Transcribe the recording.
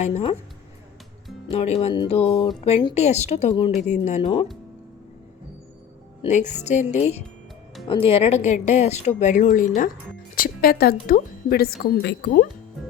ನೋಡಿ, ಒಂದು 20 ಅಷ್ಟು ತೊಗೊಂಡಿದ್ದೀನಿ ನಾನು. ನೆಕ್ಸ್ಟ್ ಇಲ್ಲಿ ಒಂದು 2 ಗೆಡ್ಡೆಯಷ್ಟು ಬೆಳ್ಳುಳ್ಳಿನ ಚಿಪ್ಪೆ ತೆಗೆದು ಬಿಡಿಸ್ಕೊಬೇಕು.